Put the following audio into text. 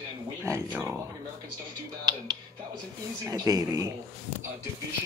Hello. Hi, baby.